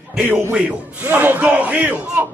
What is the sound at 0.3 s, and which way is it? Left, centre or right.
A man's voice, right.